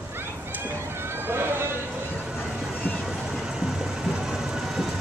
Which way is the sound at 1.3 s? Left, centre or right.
Right.